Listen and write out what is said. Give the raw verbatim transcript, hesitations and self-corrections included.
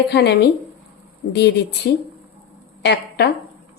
এখানে আমি দিয়ে দিচ্ছি একটা।